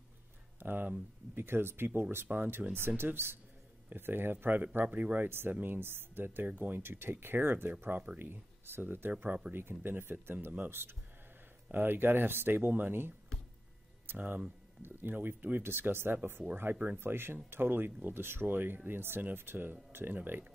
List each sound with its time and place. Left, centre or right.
0.6 s a sound: right
1.3 s speech: right
2.6 s speech: centre
3.0 s speech: right
6.9 s speech: right
14.1 s speech: right